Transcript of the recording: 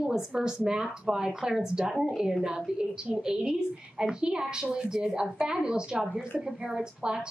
Was first mapped by Clarence Dutton in the 1880s, and he actually did a fabulous job. Here's the Kaiparowits Plateau.